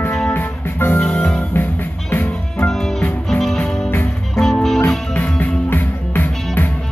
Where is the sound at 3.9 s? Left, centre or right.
Left.